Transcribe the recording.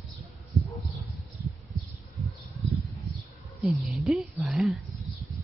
Eny edy e, ouais.